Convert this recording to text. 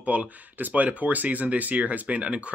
Despite a poor season this year, has been an incredible.